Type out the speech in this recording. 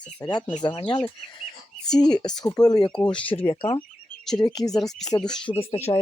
Цесарят ми заганяли. Ці схопили якогось черв'яка. Черв'яків зараз після дощу вистачає.